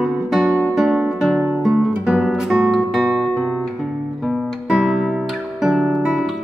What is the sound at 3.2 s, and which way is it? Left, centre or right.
Guitar, centre.